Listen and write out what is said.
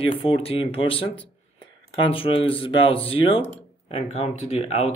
14%. Control is about 0 and come to the out.